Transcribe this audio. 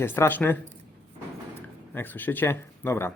Straszny. Jak słyszycie. Dobra.